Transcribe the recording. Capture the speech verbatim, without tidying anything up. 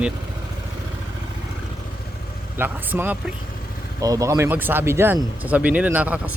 Lakas, mga pre. O baka may magsabi dyan. Sasabihin nila nakakas.